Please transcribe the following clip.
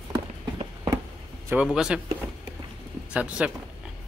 Coba buka, Sep. Satu, Sep.